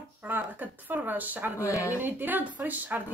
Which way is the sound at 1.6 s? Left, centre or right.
Left.